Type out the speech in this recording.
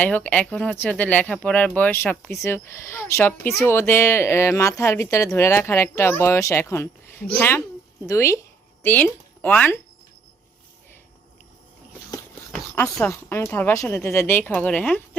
যাই হোক, এখন হচ্ছে ওদের লেখাপড়ার বয়স, সব কিছু ওদের মাথার ভিতরে ধরে রাখার একটা বয়স এখন। হ্যাঁ, 2 3 1। আচ্ছা, আমি থাল বাসন দিতে যাই, দেখা করে। হ্যাঁ।